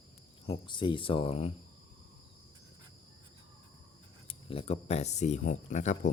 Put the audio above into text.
642 แล้วก็ 846 นะครับผม